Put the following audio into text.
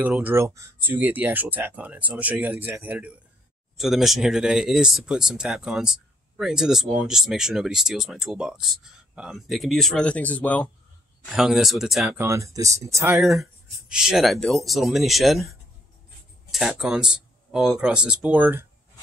Little drill to get the actual Tapcon in. So I'm gonna show you guys exactly how to do it. So the mission here today is to put some Tapcons right into this wall just to make sure nobody steals my toolbox. They can be used for other things as well. I hung this with a Tapcon. This entire shed I built, this little mini shed, Tapcons all across this board.